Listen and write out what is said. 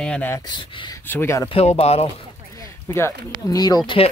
Xanax. So we got a pill bottle. We got needle kit.